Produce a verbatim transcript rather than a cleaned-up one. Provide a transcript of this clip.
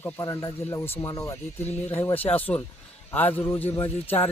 परांडा, जिल्हा उस्मानाबाद येथील मी रहिवासी असून आज रोजी माझी चार.